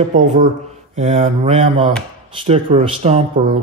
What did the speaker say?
Over and ram a stick or a stump or